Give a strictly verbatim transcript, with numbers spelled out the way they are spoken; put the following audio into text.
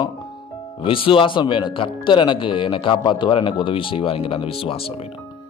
விசுவாசம் வேணும். கர்த்தர் எனக்கு என்னை காப்பாற்றுவார், எனக்கு உதவி செய்வாருங்கிற அந்த விசுவாசம் வேணும்.